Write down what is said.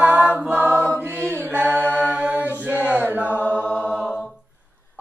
W mogile zielo.